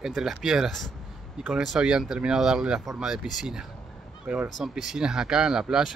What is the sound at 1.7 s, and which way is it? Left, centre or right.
Speech, centre.